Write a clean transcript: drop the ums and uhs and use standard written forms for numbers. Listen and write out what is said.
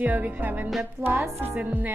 We have in the plus the.